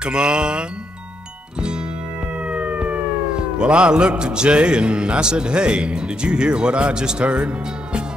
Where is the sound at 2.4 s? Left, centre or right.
Right.